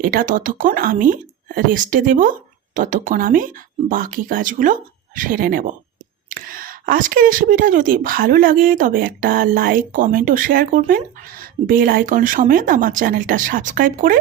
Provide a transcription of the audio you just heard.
এটা ততক্ষণ আমি রেস্টে দেব, ততক্ষণ আমি বাকি কাজগুলো সেরে নেব। আজকের রেসিপিটা যদি ভালো লাগে তবে একটা লাইক, কমেন্ট ও শেয়ার করবেন। বেল আইকন সমেত আমার চ্যানেলটা সাবস্ক্রাইব করে।